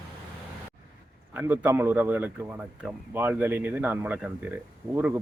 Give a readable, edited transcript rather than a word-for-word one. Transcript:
அன்பு தமிழ் உறவுகளுக்கு வணக்கம். வாழ்தலின் இது நான் முழக்கம் திரு. ஊருக்கு.